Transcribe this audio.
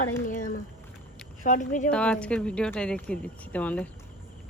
Short video. তাও আজকের ভিডিওটাই দেখিয়ে দিচ্ছি তোমাদের।